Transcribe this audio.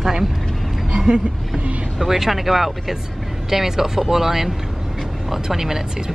Time. But we're trying to go out because Jamie's got football on in, what, 20 minutes. He's